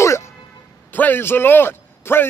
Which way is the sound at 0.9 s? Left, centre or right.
Left.